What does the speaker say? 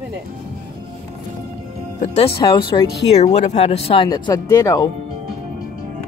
But this house right here would have had a sign that said ditto.